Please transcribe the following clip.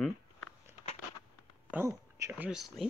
Oh, Treasure sleep.